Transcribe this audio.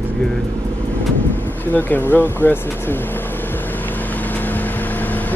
Good. She looking real aggressive too.